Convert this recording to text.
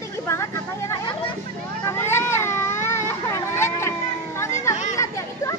Tinggi banget apa ya, Nak ya? Kamu lihat ya? Kamu lihat ya? Mami nggak lihat ya? Itu.